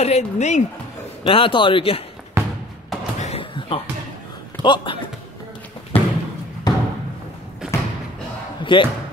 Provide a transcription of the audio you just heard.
Redning! Den her tar du ikke. Åh. Ok.